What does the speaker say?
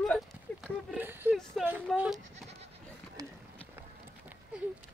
کبرا سرما.